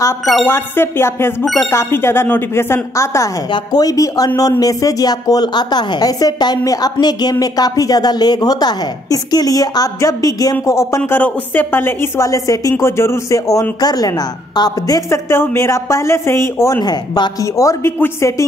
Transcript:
आपका व्हाट्सएप या फेसबुक का काफी ज्यादा नोटिफिकेशन आता है या कोई भी अननोन मैसेज या कॉल आता है। ऐसे टाइम में अपने गेम में काफी ज्यादा लेग होता है। इसके लिए आप जब भी गेम को ओपन करो उससे पहले इस वाले सेटिंग को जरूर से ऑन कर लेना। आप देख सकते हो मेरा पहले से ही ऑन है। बाकी और भी कुछ सेटिंग।